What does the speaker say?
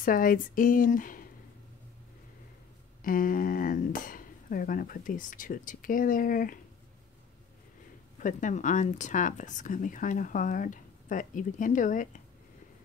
Sides in, and we're going to put these two together, put them on top. It's going to be kind of hard, but you can do it.